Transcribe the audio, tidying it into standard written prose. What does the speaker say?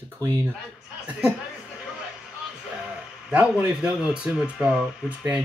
The Queen. Fantastic. That is the correct answer. That one, if you don't know too much about which band.